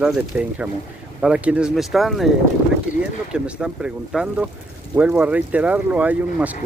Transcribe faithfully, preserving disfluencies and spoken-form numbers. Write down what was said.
De Pénjamo. Para quienes me están eh, requiriendo, que me están preguntando, vuelvo a reiterarlo, hay un masculino.